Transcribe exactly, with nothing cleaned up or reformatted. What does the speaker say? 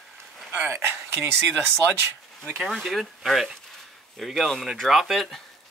All right, can you see the sludge in the camera, David? All right, here we go. I'm gonna drop it.